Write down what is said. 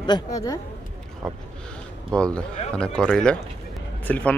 Да. Xo'p, bo'ldi. Mana ko'ringlar. Telefon.